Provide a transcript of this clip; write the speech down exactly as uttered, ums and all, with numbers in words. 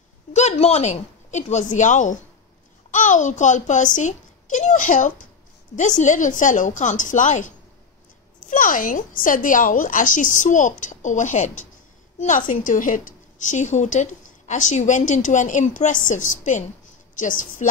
Good morning! It was the owl. Owl, called Percy, can you help? This little fellow can't fly. Flying, said the owl as she swooped overhead. Nothing to it, she hooted as she went into an impressive spin. Just fly.